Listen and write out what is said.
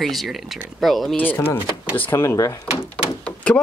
Crazier to enter in. Bro, let me in. Just come in. Just come in, bruh. Come on.